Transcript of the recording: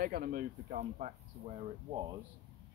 They're going to move the gun back to where it was.